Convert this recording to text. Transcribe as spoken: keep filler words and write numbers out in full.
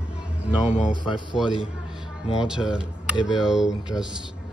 Normal five forty motor, it will just.